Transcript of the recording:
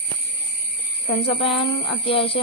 friends, അപ്പോൾ ഞാൻ അത്യാവശ്യം